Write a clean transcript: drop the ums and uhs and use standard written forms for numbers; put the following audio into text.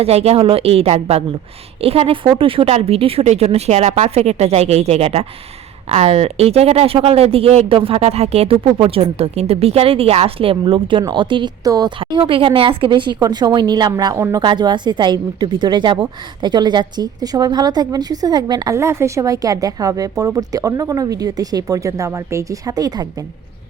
জায়গা হলো এই ডাকবাংলো। এখানে ফটোশ্যুট আর ভিডিও শ্যুটের জন্য সেরা পারফেক্ট একটা জায়গা এই জায়গাটা। আর এই জায়গাটা সকালের দিকে একদম ফাঁকা থাকে দুপুর পর্যন্ত, কিন্তু বিকালের দিকে আসলে লোকজন অতিরিক্ত থাকে। হোক, এখানে আজকে বেশিক্ষণ সময় নিলাম না, অন্য কাজও আছে, তাই একটু ভিতরে যাব, তাই চলে যাচ্ছি। তো সবাই ভালো থাকবেন, সুস্থ থাকবেন, আল্লাহ হাফেজ সবাইকে। আর দেখা হবে পরবর্তী অন্য কোনো ভিডিওতে, সেই পর্যন্ত আমার পেজের সাথেই থাকবেন।